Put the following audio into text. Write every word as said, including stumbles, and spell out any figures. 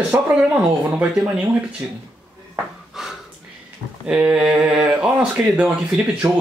É só programa novo, não vai ter mais nenhum repetido. É... Ó o nosso queridão aqui, Felipe Joe.